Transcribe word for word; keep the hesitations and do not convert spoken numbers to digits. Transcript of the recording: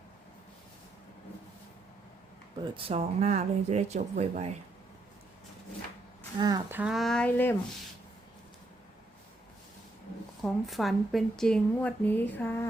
เปิดสองหน้าเลยจะได้จบไวๆ อ้าวท้ายเล่ม ของฝันเป็นจริงงวดนี้ค่ะ